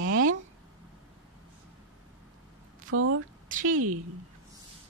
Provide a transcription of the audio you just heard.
4 3.